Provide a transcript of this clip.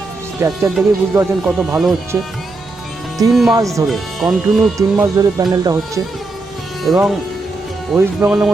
Structure দেখেই বুঝতে পারছেন কত ভালো হচ্ছে। 3 মাস ধরে কন্টিনিউ 3 মাস ধরে প্যান্ডেলটা হচ্ছে এবং ওয়েস্ট বেঙ্গলের।